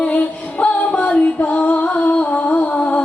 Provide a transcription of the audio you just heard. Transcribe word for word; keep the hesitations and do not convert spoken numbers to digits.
আমার গান।